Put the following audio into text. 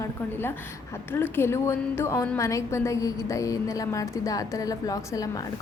ಮಾಡ್ಕೊಂಡಿಲ್ಲ. ಅದರಲ್ಲೂ ಕೆಲವೊಂದು ಅವ್ನ ಮನೆಗೆ ಬಂದಾಗ ಹೇಗಿದ್ದ, ಏನೆಲ್ಲ ಮಾಡ್ತಿದ್ದ, ಆ ಥರ ಎಲ್ಲ ವ್ಲಾಗ್ಸ್ ಎಲ್ಲ.